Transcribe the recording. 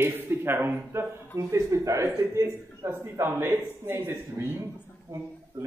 Heftig herunter und das bedeutet jetzt, dass die dann letzten Endes gewinnt und